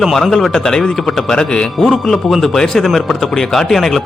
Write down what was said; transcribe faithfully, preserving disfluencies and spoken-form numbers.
மரங்கள் வெட்ட தடை விதிக்கப்பட்ட பிறகு ஊருக்குள்ள புகுந்து பயிர் சேதம் ஏற்படுத்தக்கூடிய காட்டு யானைகளை.